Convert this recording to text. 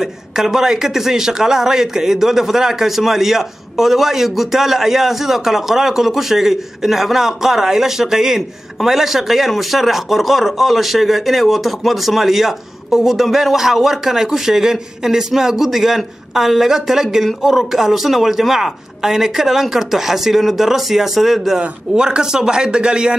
Kalbar ay ka tirsan yihiin shaqaalaha rayidka ee dowladda federaalka Soomaaliya. Odawaa iyo Gutaale ayaa sidoo kale qoraalkooda ku sheegay in xubnaha qaar ay la shaqeeyeen ama ay la shaqeeyaan musharax Qorqor oo la sheegay inay wato xukuumadda Soomaaliya. Ugu dambeyn, waxaa warkan ay ku sheegeen in dhismaha guddigan aan laga talagelin ururka Ahlusunna Waljamaaca ayna ka dhalan karto xasilooni darro siyaasadeed. War ka soo baxay dagaalyahan.